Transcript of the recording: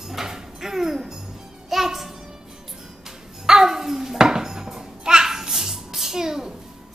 That's two.